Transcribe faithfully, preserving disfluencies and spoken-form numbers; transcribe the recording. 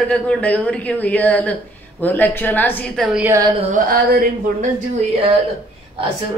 దొరకకుండా ఊరికి ఉయ్యాలు, ఓ లక్షణ సీత ఉయ్యాలో, ఆదరింపుండొచ్చు ఉయ్యాలో, అసురు.